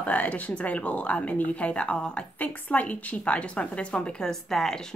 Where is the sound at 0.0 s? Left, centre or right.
Left.